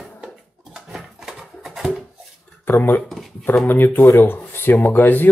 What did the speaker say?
Промониторил все магазины.